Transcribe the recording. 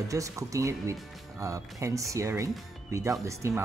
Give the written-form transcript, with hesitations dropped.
Just cooking it with pan searing without the steam.